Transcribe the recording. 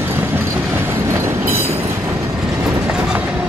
(no speech)